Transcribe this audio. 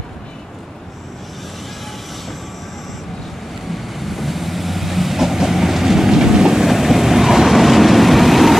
(no speech)